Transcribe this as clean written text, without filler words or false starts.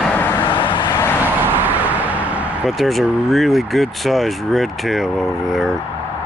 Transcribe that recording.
But there's a really good sized redtail over there.